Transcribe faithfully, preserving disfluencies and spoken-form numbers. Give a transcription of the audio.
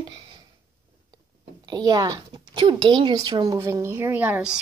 Yeah, too dangerous for moving. Here we got our.